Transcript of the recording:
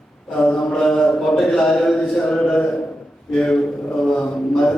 നമ്മുടെ കോട്ടയ്ക്കൽ ആയുർവേദശാലയുടെ മരുന്ന്.